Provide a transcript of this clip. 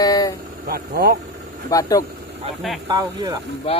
Badok. Badok. Tahu ki lah.